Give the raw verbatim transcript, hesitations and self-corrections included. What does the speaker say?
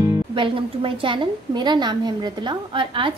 Welcome to my channel. मेरा नाम है मृदुला और आज।